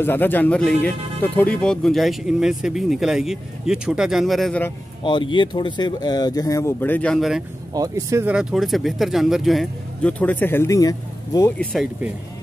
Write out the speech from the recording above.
ज़्यादा जानवर लेंगे तो थोड़ी बहुत गुंजाइश इनमें से भी निकल आएगी। ये छोटा जानवर है ज़रा, और ये थोड़े से जो हैं वो बड़े जानवर हैं, और इससे ज़रा थोड़े से बेहतर जानवर जो हैं, जो थोड़े से हेल्दी हैं, वो इस साइड पे हैं।